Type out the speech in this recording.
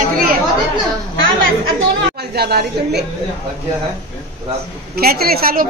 हाँ बस अब दोनों ज्यादा आ रही तुमने खींच ले सालो।